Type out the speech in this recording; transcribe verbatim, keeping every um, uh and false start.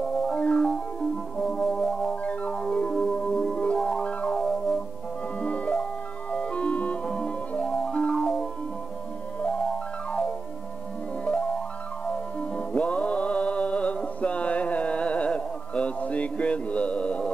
Once I had a secret love.